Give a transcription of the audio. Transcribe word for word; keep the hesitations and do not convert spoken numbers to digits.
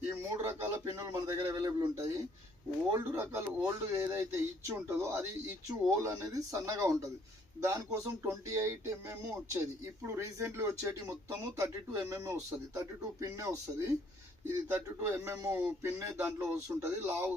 ఈ మూడు రకాల పిన్నులు మన దగ్గర అవైలబుల్ ఉంటాయి. ఓల్డ్ రకాలు, ఓల్డ్ ఏదైతే ఇచ్చు ఉంటుందో అది ఇచ్చు హోల్ అనేది సన్నగా ఉంటుంది. దానికోసం ట్వంటీ ఎయిట్ ఎంఎం వచ్చేది. ఇప్పుడు రీసెంట్లీ వచ్చేటి మొత్తము థర్టీ టూ ఎంఎం వస్తుంది. థర్టీ టూ పిన్నే వస్తుంది. ఇది థర్టీ టూ ఎంఎం పిన్నే దాంట్లో వస్తుంటుంది. లావు.